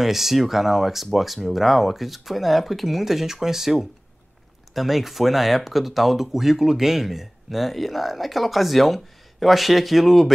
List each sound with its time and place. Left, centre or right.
0.0 s speech: centre